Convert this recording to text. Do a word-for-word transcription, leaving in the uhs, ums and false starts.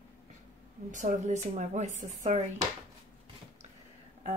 I'm sort of losing my voice, so sorry.